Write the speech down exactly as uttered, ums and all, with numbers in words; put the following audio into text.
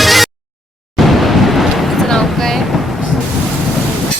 तिचं नाव काय?